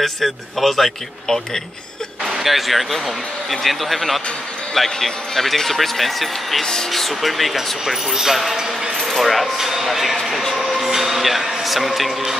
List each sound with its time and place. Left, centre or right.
0.0 s speech: centre
1.2 s speech: centre
2.2 s speech: centre
6.6 s speech: centre
6.9 s speech: centre
7.8 s speech: centre
9.0 s speech: centre
10.6 s music: centre
11.6 s speech: centre